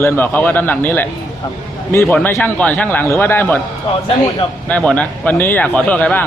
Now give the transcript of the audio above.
ริญบอกเขาว่าน้ำหนักนี้แหละ ครับ มีผลไหมชั่งก่อนชั่งหลังหรือว่าได้หมด ก็ได้หมดครับ ได้หมดนะ วันนี้อยากขอโทษใครบ้าง